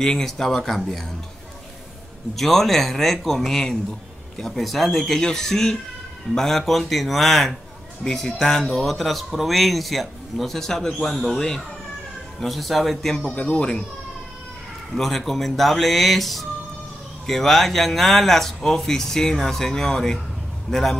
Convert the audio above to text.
Estaba cambiando. Yo les recomiendo que, a pesar de que ellos sí van a continuar visitando otras provincias, no se sabe cuándo ve, no se sabe el tiempo que duren. Lo recomendable es que vayan a las oficinas, señores, de la